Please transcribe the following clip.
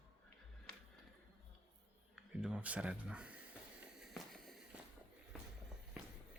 Підемо всередину.